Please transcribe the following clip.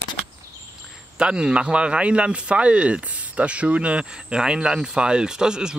Dann machen wir Rheinland-Pfalz, das schöne Rheinland-Pfalz. Das ist